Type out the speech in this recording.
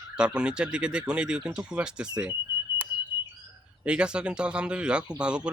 তারপর নিচের দিকে দেখুন, এইদিকে কিন্তু ফুল আসতেছে। এই গাছও কিন্তু আলহামদুলিল্লাহ খুব ভালো।